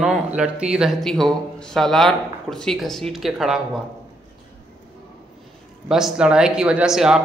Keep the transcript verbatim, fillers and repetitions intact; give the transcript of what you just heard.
लड़ती रहती हो। सालार कुर्सी घसीट के खड़ा हुआ। बस लड़ाई की वजह से आप।